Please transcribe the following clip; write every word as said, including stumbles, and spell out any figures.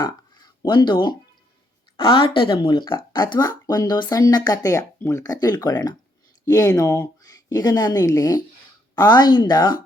ಒಂದು ಆಟದ ಮೂಲಕ ಅಥವಾ ಒಂದು ಸಣ್ಣ ಕಥೆಯ ಮೂಲಕ ತಿಳ್ಕೊಳ್ಳೋಣ. ಏನು, ಈಗ ನಾನು ಇಲ್ಲಿ ಆ ಇಂದ.